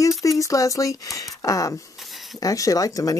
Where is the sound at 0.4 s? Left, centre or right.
Left.